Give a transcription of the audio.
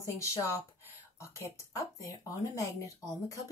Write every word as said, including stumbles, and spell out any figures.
Things sharp are kept up there on a magnet on the cupboard.